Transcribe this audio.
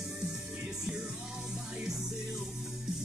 If you're all by yourself.